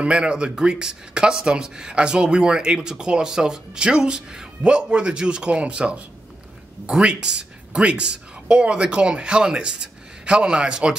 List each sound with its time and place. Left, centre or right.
0.0 s speech: centre